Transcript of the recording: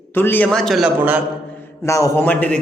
துல்லியமாக சொல்ல போனால் நாங்கள் ஹொமட்.